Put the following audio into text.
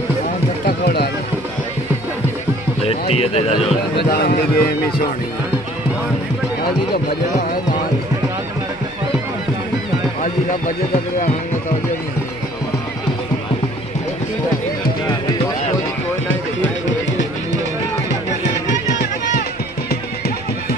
ریٹی ہے تیرا جو۔ داند دی گیم ہی سوہنی ہے۔ اج تاں بھجنا ہے داند۔ اج نہ بھجے تاں اگلے آکھن گے توجہ نہیں۔